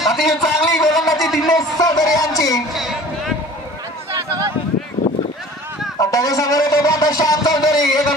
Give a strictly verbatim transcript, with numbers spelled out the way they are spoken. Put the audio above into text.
अतिशय चांगली गोलंदाजी दिनेश चौधरी यांची. त्याच्या समोर येतो आता श्याम चौधरी. एक.